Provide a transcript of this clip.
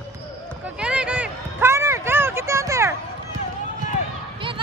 Go get it, go get it. Carter, go, get down there. Get